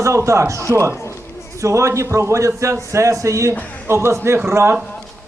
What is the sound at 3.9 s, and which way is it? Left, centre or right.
Speech, right.